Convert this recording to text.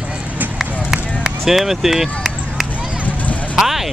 Timothy. Hi.